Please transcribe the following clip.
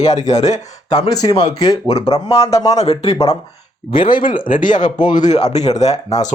தயாரிக்கிறாரு. தமிழ் சினிமாவுக்கு ஒரு பிரம்மாண்டமான வெற்றி படம் விரைவில் ரெடியாக போகுது அப்படிங்கிறத நான்.